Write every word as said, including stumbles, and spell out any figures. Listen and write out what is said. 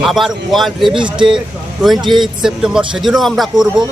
আবার World Rabies Day twenty eight September, সেদিনও আমরা করব।